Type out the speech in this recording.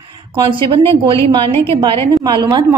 Constable ने गोली मारने के बारे में मालूमात।